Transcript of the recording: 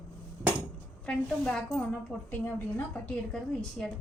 ஃப்ரண்ட்டும் பேக்கும் ஒன்றா போட்டிங்க அப்படின்னா பட்டி எடுக்கிறது ஈஸியாக.